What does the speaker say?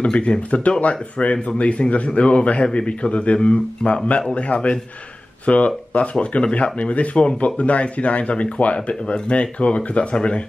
Going to be difference. I don't like the frames on these things. I think they're over heavy because of the amount of metal they have in. So that's what's going to be happening with this one. But the 99's having quite a bit of a makeover because that's having a